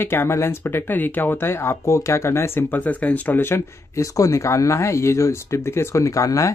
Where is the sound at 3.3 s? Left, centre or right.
Left.